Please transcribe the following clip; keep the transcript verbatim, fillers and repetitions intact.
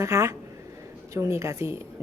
นะคะ ช่วงนี้ก็สิ